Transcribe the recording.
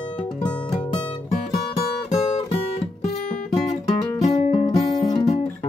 (no speech)